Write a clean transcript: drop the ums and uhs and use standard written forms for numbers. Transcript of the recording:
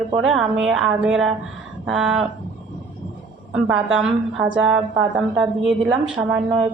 এরপরে আমি আগের বাদাম ভাজা বাদামটা দিয়ে দিলাম সামান্য।